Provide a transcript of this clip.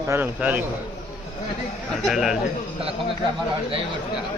સારામાં સારી દલાલ છે.